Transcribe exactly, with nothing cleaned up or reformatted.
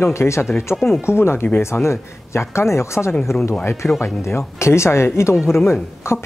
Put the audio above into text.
이런 게이샤들을 조금은 구분하기 위해서는 약간의 역사적인 흐름도 알 필요가 있는데요. 게이샤의 이동 흐름은 커피